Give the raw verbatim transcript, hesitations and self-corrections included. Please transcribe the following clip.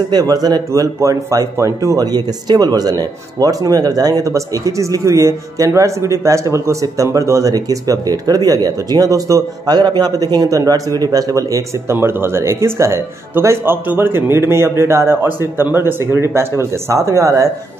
सकते हैं वर्जन है twelve point five point two और ये एक स्टेबल वर्जन है। व्हाट्स न्यू में अगर जाएंगे तो बस एक ही चीज लिखी हुई है कि Android security patch level को सितंबर दो हज़ार इक्कीस पे अपडेट कर दिया गया। तो जी हाँ दोस्तों, अगर आप यहाँ पे देखेंगे तो Android security patch level एक सितंबर दो हज़ार इक्कीस का है। तो गाइस अक्टूबर के मिड में ये अपडेट आ रहा है और सितंबर के security patch level के साथ में आ रहा है।